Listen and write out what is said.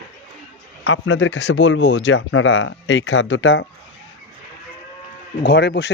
আপনাদের কাছে বলবো যে আপনারা এই খাদ্যটা ঘরে বসে।